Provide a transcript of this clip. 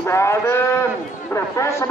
Da er det Brattås som